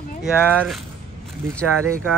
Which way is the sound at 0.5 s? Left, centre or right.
Centre.